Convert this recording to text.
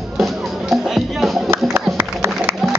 Allez, viens.